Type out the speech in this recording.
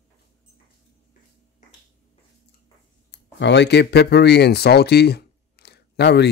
I like it peppery and salty. Not really.